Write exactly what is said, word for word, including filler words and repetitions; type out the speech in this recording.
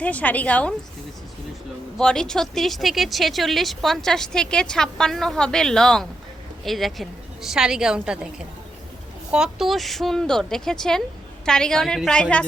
Sari gown, body ছত্রিশ থেকে ছেচল্লিশ, পঞ্চাশ থেকে ছাপ্পান্ন হবে লং। এই দেখেন শাড়ি গাউনটা দেখেন কত সুন্দর, দেখেছেন? শাড়ি গাউনের প্রাইস।